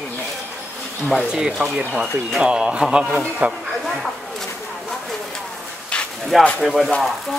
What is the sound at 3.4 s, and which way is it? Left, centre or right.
Speech, right.